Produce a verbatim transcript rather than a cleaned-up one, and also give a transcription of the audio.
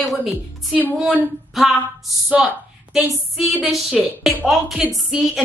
With me. Timoun pa sòt. They see this shit. They all kids see and.